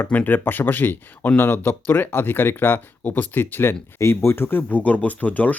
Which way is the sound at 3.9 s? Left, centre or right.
Left.